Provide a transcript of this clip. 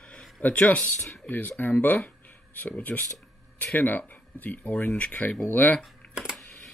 Adjust is amber, so we'll just tin up the orange cable there.